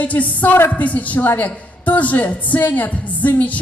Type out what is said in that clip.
Эти 40 тысяч человек тоже ценят замечательно.